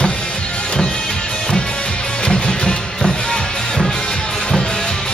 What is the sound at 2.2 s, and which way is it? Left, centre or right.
Music, left.